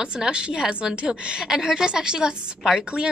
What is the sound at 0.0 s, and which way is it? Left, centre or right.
A woman's voice, right.